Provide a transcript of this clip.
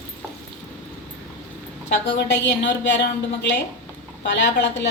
சக்கை கொட்டைக்கு இன்னொரு பேரும் உண்டு மக்களே. பலாப்பழத்தில்.